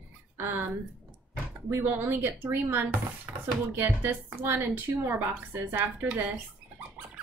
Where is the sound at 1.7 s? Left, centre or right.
Right.